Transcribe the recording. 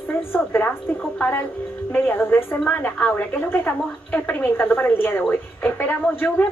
Descenso drástico para el mediados de semana. Ahora, ¿qué es lo que estamos experimentando para el día de hoy? Esperamos lluvia.